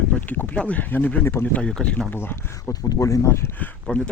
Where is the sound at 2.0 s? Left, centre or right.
Left.